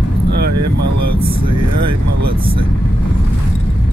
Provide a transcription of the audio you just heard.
Ай, молодцы, ай, молодцы.